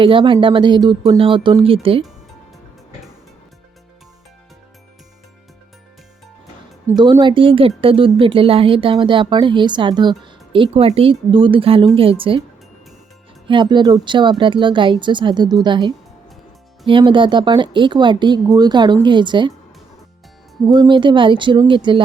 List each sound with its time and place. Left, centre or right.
0.0 s speech: centre
6.8 s speech: centre
13.5 s speech: centre
20.7 s speech: centre